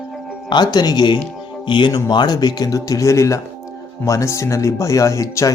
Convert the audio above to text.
ಆತನಿಗೆ ಏನು ಮಾಡಬೇಕೆಂದು ತಿಳಿಯಲಿಲ್ಲ. ಮನಸ್ಸಿನಲ್ಲಿ ಭಯ ಹೆಚ್ಚಾಯಿತು.